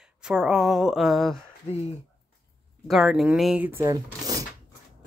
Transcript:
For all of the gardening needs. And